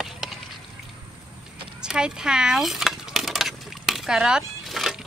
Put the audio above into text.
ឆៃថាវ ការ៉ុត។